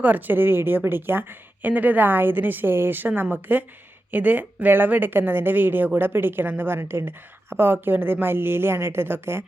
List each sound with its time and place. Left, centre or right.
0.0 s a woman's voice: right